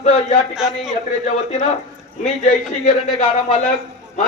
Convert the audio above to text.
या ठिकाणी यात्रेच्या वतीनं मी जयसिंग एरंडे, गाडा मालक.